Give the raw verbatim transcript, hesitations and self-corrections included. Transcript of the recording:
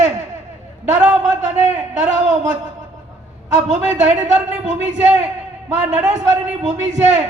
ડરો મત અને ડરાવો મત. આ ભૂમિ ધરણીધરની ભૂમિ છે, માં નડેશ્વરીની ભૂમિ છે.